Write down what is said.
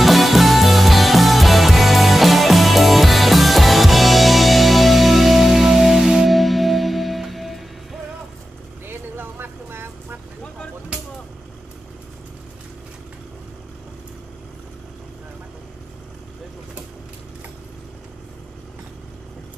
เดนหนึ่งเรามัดขึ้นมามัดเป็นข้างบน